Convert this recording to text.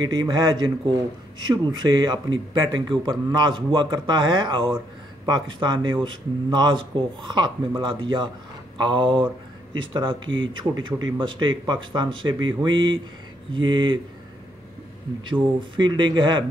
Team है जिनको शुरू से अपनी बैटिंग के ऊपर नाज हुआ करता है और पाकिस्तान ने उस नाज को खाक में मिला दिया और इस तरह की छोटी छोटी मिस्टेक पाकिस्तान से भी हुई। ये जो फील्डिंग है।